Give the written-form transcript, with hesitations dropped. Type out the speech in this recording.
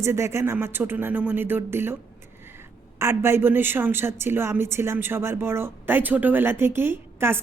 যে দেখেন আমার ছোট নানুমণি দৌড় দিল। 8 ভাই বোনের সংসার ছিল, আমি ছিলাম সবার বড়, তাই ছোটবেলা থেকেই কাজ।